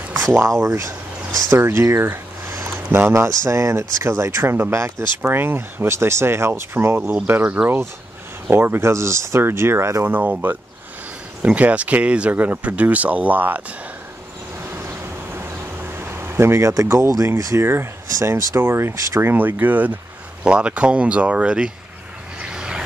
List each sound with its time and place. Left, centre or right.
0.2 s speech: right
1.9 s a sound: right
3.1 s speech: right
10.0 s speech: right
11.4 s speech: centre
14.8 s a sound: right
17.4 s speech: right
18.3 s speech: right
19.3 s speech: right
22.4 s vehicle: centre